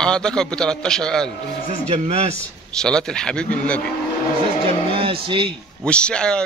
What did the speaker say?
ذكر ب 13000. البزاز جماسي. صلاة الحبيب النبي. البزاز جماسي. والسعر.